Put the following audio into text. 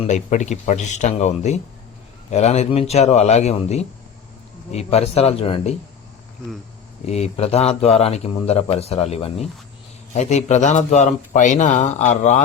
ఇప్పటికీ పటిష్టంగా ఉంది. ఎలా నిర్మించారో అలాగే ఉంది. ఈ పరిసరాలు చూడండి. ఈ ప్రధాన ద్వారానికి ముందర పరిసరాలు ఇవన్నీ. అయితే ఈ ప్రధాన ద్వారం పైన ఆ.